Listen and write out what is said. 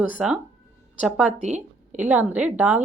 ದೋಸೆ, ಚಪಾತಿ, ಇಲ್ಲಾಂದರೆ ಡಾಲ್.